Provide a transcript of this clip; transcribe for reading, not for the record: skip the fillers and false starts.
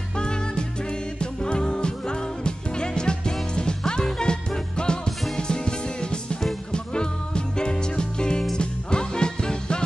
On your trip, come on along, get your kicks on that route called 66. Come along and get your kicks on that route.